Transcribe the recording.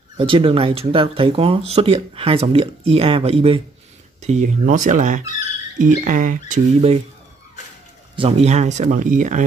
Ở trên đường này chúng ta thấy có xuất hiện hai dòng điện IA và IB, thì nó sẽ là IA trừ IB. Dòng I2 sẽ bằng IA.